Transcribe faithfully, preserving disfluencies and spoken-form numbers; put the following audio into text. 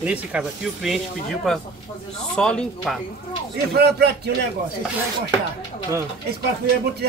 Nesse caso aqui, o cliente pediu para só limpar. E falar pra ti um negócio, você vai gostar. Ah. Esse parafuso é bom.